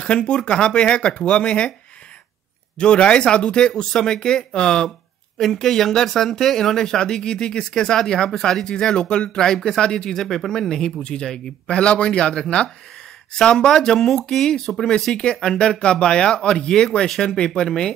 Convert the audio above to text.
लखनपुर कहां पे है? कठुआ में है। जो राय साधु थे उस समय के इनके यंगर सन थे, इन्होंने शादी की थी किसके साथ? यहाँ पे सारी चीजें लोकल ट्राइब के साथ, ये चीजें पेपर में नहीं पूछी जाएगी। पहला पॉइंट याद रखना। सांबा जम्मू की सुप्रीमेसी के अंडर कब आया? और ये क्वेश्चन पेपर में